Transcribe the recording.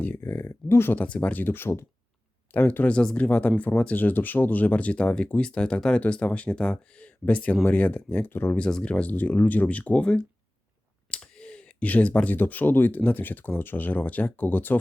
Dużo tacy bardziej do przodu. Tam jak któraś zazgrywa tam informację, że jest do przodu, że bardziej ta wiekuista i tak dalej, to jest ta właśnie ta bestia numer jeden, nie? Która lubi zazgrywać ludzi, robić głowy i że jest bardziej do przodu i na tym się tylko nauczyła żerować. Jak, kogo, co.